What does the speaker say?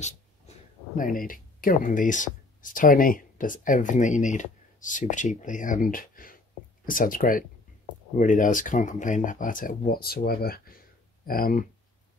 No need. Get one of these. It's tiny, does everything that you need super cheaply, and it sounds great. It really does. Can't complain about it whatsoever.